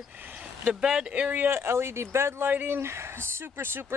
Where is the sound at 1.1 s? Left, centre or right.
Right.